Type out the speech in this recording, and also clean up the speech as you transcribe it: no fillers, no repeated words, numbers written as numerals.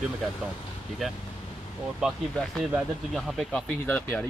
में कहता हूँ, ठीक है। और बाकी वैसे वेदर तो यहाँ पे काफ़ी ही ज़्यादा प्यारी।